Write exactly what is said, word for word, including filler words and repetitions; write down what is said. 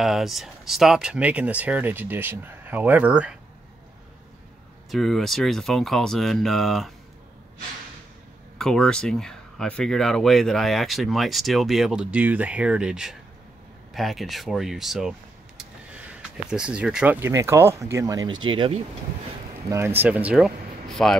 Has stopped making this Heritage Edition. However, through a series of phone calls and uh, coercing, I figured out a way that I actually might still be able to do the Heritage package for you. So if this is your truck, give me a call. Again, my name is J W, nine seven zero, five.